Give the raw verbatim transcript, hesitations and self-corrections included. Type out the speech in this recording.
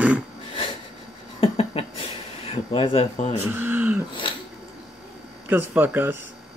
Why is that funny? Because fuck us.